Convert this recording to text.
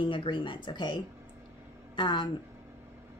Agreements, okay?